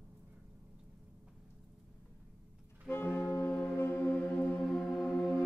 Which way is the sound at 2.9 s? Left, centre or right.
Left.